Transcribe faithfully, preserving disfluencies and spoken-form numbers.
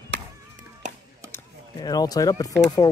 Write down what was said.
And all tied up at four four.